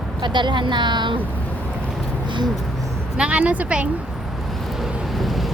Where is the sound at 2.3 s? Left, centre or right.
Right.